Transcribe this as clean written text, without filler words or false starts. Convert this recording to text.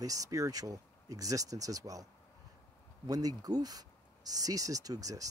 A spiritual existence as well. When the guf ceases to exist,